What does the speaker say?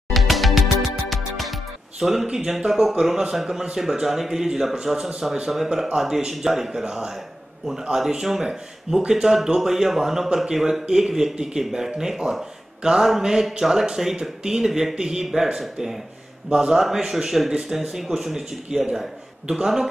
सोलन की जनता को कोरोना संक्रमण से बचाने के लिए जिला प्रशासन समय समय पर आदेश जारी कर रहा है। उन आदेशों में मुख्यतः दो पहिया वाहनों पर केवल एक व्यक्ति के बैठने और कार में चालक सहित 3 व्यक्ति ही बैठ सकते हैं। बाजार में सोशल डिस्टेंसिंग को सुनिश्चित किया जाए। दुकानों।